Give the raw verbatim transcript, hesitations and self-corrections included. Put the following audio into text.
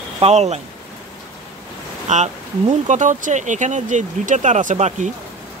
পাওয়ার line. আর মূল কথা হচ্ছে এখানে যে দুইটা তার আছে বাকি।